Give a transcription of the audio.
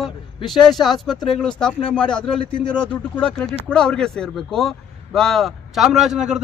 ವಿಶೇಷ ಆಸ್ಪತ್ರೆಗಳು ಸ್ಥಾಪನೆ ಮಾಡಿ ಅದರಲ್ಲಿ ತಿಂದಿರೋ ದುಡ್ಡು ಕೂಡ ಕ್ರೆಡಿಟ್ ಕೂಡ ಅವ್ರಿಗೆ ಸೇರಬೇಕು. ಚಾಮರಾಜನಗರದ.